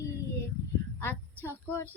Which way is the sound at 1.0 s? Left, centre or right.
Left.